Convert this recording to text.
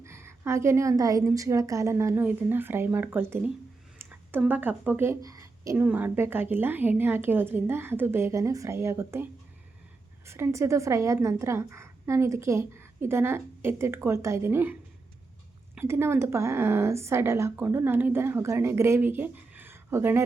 ಹಾಗೆಯೇ ಒಂದು 5 ನಿಮಿಷಗಳ ಕಾಲ ನಾನು ಇದನ್ನು ಫ್ರೈ ಮಾಡ್ಕೊಳ್ತೀನಿ. ತುಂಬ ಕಪ್ಪಗೆ ಏನು ಮಾಡಬೇಕಾಗಿಲ್ಲ, ಎಣ್ಣೆ ಹಾಕಿರೋದ್ರಿಂದ ಅದು ಬೇಗನೆ ಫ್ರೈ ಆಗುತ್ತೆ. ಫ್ರೆಂಡ್ಸ್, ಇದು ಫ್ರೈ ಆದ ನಂತರ ನಾನು ಇದಕ್ಕೆ ಇದನ್ನು ಎತ್ತಿಟ್ಕೊಳ್ತಾ ಇದ್ದೀನಿ. ಇದನ್ನು ಒಂದು ಸೈಡಲ್ಲಿ ಹಾಕ್ಕೊಂಡು ನಾನು ಇದನ್ನು ಒಗ್ಗರಣೆ ಗ್ರೇವಿಗೆ ಒಗ್ಗರಣೆ.